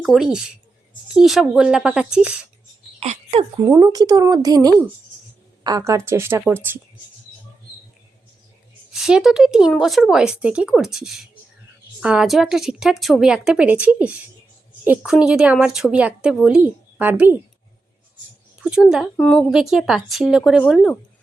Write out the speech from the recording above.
করিস? কী সব গোল্লা পাকাচ্ছিস? একটা গুণও কি তোর মধ্যে নেই? আঁকার চেষ্টা করছি। সে তো তুই 3 বছর বয়স থেকেই করছিস, আজও একটা ঠিকঠাক ছবি আঁকতে পেরেছিস? এক্ষুনি যদি আমার ছবি আঁকতে বলি পারবি? পুচুন্দা মুখ বেঁকিয়ে তাচ্ছিল্য করে বলল।